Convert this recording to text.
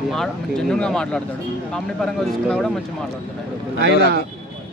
జెన్యున్గా మాట్లాడతాడు. కామెడీ పరంగా చూసుకున్నా కూడా మంచిగా మాట్లాడతాడు. ఆయన.